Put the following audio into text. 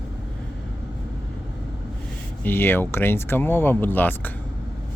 Є українська мова, будь ласка.